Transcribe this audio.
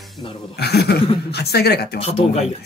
なるほど。 8体ぐらい買ってます。多頭買い。